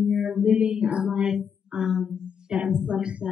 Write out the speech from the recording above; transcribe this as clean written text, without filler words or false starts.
You're living a life that reflects that.